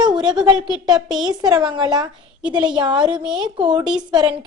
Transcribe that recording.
உறவுகள் கிட்ட பேசுறவங்களா? இதுல யாருமே கோடீஸ்வரன்.